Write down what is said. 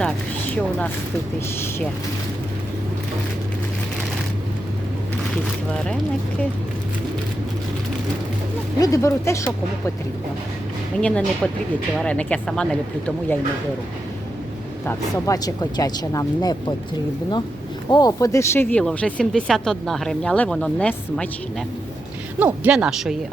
Так, що у нас тут іще? Якісь вареники. Ну, люди беруть те, що кому потрібно. Мені не потрібні ті вареники, я сама не люблю, тому я й не беру. Так, собаче котяче нам не потрібно. О, подешевіло, вже 71 гривня, але воно не смачне. Ну, для нашої.